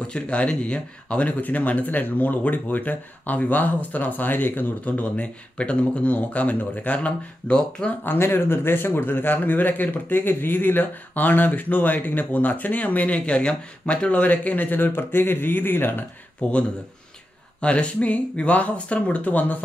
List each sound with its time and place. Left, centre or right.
0.0 s speech: left
8.2 s speech: left
16.4 s speech: left